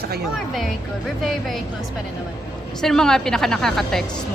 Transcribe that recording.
Kayo? Oh, we're very good. We're very, very close pa rin naman. Sino mga pinaka nakaka-text mo?